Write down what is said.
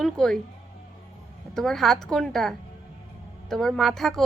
কই? তোমার হাত কোনটা? তোমার মাথা কই?